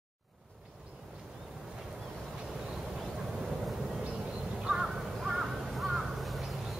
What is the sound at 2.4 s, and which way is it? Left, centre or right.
Vehicle, centre.